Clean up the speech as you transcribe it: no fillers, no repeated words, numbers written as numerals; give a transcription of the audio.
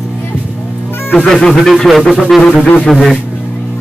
This next one's a new track. This one goes out to Josephine.